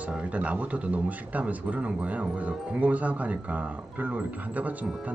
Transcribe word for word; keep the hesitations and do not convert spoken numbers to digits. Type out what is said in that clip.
일단 나부터도 너무 싫다면서 그러는 거예요. 그래서 곰곰이 생각하니까 별로 이렇게 환대받지 못한.